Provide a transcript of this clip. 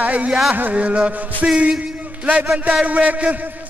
Yeah, see, live and direct.